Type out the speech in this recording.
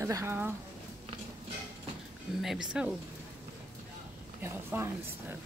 Another haul. Maybe so. If I find stuff.